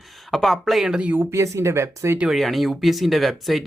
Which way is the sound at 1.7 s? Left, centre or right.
Right.